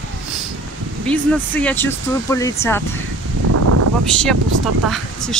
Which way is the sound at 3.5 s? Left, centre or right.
Right.